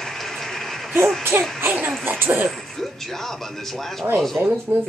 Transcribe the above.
You can't handle the truth. Good job on this last puzzle. Famous movie.